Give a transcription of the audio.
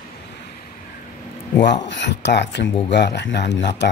وقاعة المبوغار، إحنا عندنا قاعة.